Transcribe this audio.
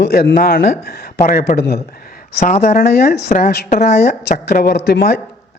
എന്നാണ് പറയപ്പെടുന്നത്. സാധാരണയായി ശ്രേഷ്ഠരായ ചക്രവർത്തിമാർ.